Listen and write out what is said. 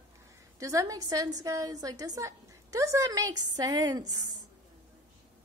Does that make sense, guys? Like, does that make sense?